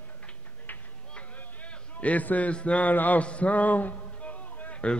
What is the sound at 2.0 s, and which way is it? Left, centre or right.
Speech, left.